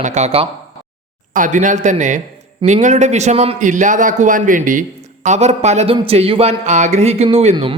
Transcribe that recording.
കണക്കാക്കാം. അതിനാൽ തന്നെ നിങ്ങളുടെ വിഷമം ഇല്ലാതാക്കുവാൻ വേണ്ടി അവർ പലതും ചെയ്യുവാൻ ആഗ്രഹിക്കുന്നുവെന്നും.